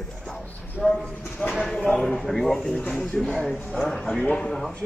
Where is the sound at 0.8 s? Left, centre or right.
Left.